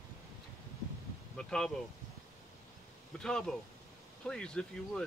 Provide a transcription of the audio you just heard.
Metabo. Metabo, please, if you would.